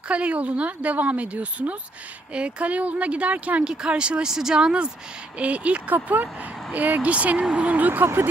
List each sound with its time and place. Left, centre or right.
0.1 s speech: right
8.0 s speech: right